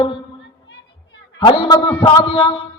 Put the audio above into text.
Halimatus Sadia.